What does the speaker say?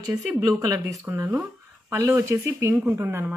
వచ్చేసి blue colour తీసుకున్నాను. పళ్ళు వచ్చేసి పింక్ ఉంటుంది అనమాట.